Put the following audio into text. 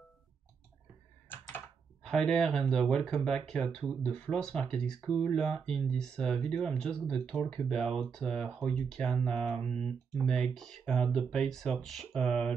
Hi there and welcome back to the Floss Marketing School. In this video, I'm just going to talk about how you can make the paid search